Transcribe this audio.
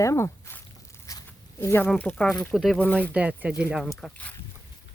І я вам покажу, куди воно йде, ця ділянка.